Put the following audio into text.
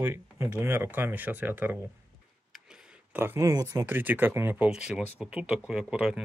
Ну, двумя руками сейчас я оторву. Так, ну и вот смотрите, как у меня получилось. Вот тут такой аккуратненький.